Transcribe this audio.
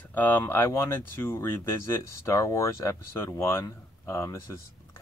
I wanted to revisit Star Wars Episode 1. This is